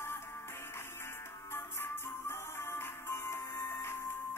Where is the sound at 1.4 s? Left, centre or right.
Left.